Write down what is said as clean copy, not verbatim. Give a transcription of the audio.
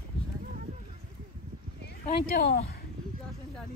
Faint o?